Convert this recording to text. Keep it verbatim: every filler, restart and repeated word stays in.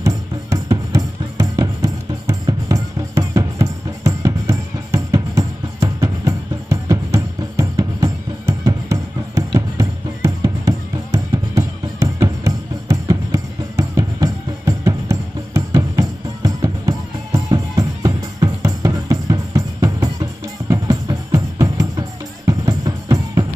(no speech)